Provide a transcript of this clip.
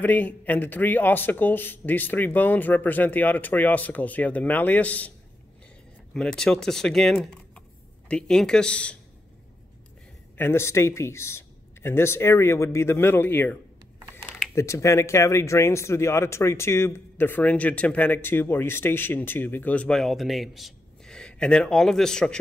And the three ossicles, these three bones represent the auditory ossicles. You have the malleus. I'm going to tilt this again, the incus, and the stapes. And this area would be the middle ear. The tympanic cavity drains through the auditory tube, the pharyngotympanic tube, or eustachian tube. It goes by all the names. And then all of this structure.